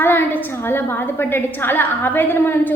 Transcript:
అంటే చాలా బాధపడ్డాడు. చాలా ఆవేదన మనం.